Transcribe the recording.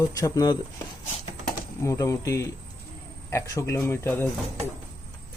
হচ্ছে আপনার মোটামুটি 100 কিলোমিটারের।